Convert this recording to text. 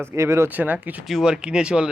এ বেরোচ্ছে না। কিছু টিউবার কিনেছি।